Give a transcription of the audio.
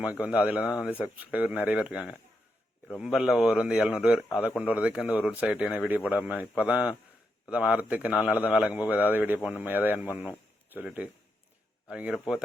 நமக்கு வந்து அதில் தான் வந்து சப்ஸ்கிரைபர் நிறைய பேர் இருக்காங்க. ரொம்ப இல்லை, ஒரு வந்து 700 பேர். அதை கொண்டு வரதுக்கு வந்து ஒரு வருஷம் ஆகிட்டு. ஏன்னா வீடியோ போடாமல் இப்போ தான் வாரத்துக்கு 4 நாள் தான் வேலை போது ஏதாவது வீடியோ போடணுமா, எதை ஏர்ன் பண்ணணும் சொல்லிட்டு அப்படிங்கிறப்போ.